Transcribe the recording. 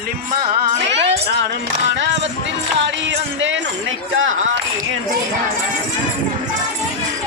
நானும் மாணவத்தில் ஆடி வந்தேன் உன்னை காணேன்.